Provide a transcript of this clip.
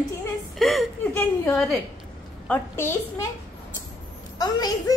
You can hear it. और test में amazing.